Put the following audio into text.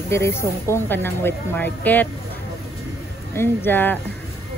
Diri sa Hong Kong kanang wet market. Anja.